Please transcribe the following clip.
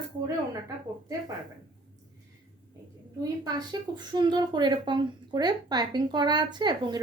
করে ওড়নাটা পরতে পারবেন। দুই পাশে খুব সুন্দর করে এরকম করে পাইপিং করা আছে এবং।